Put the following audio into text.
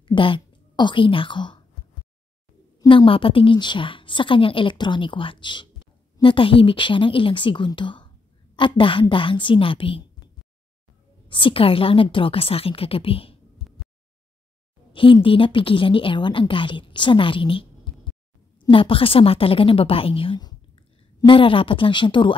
Dad, okay na ako. Nang mapatingin siya sa kanyang electronic watch, natahimik siya ng ilang segundo at dahan-dahang sinabing, "Si Carla ang nagdroga sa akin kagabi." Hindi napigilan ni Erwan ang galit sa narinig. Napakasama talaga ng babaeng yun. Nararapat lang siyang turuan.